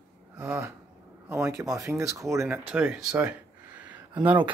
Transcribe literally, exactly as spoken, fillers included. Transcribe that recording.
Uh, I won't get my fingers caught in it too. So, and that'll